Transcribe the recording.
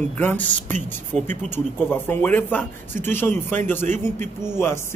Grant speed for people to recover from wherever situation you find yourself, even people who are sick.